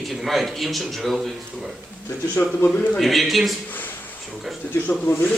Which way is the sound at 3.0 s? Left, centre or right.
Centre.